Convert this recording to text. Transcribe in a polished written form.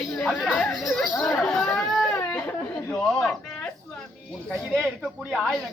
அர்ஜுனா, இதோ உன் கையிலே இருக்கக்கூடிய ஆயுதம்.